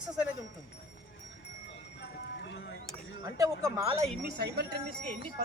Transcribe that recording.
అనేది ఉంటుంది. అంటే ఒక మాల ఎన్ని సైమల్టేనియస్గా ఎన్ని.